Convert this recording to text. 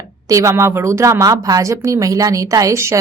તેવામાં વડોદરામાં ભાજપની મહિલા નેતાએ.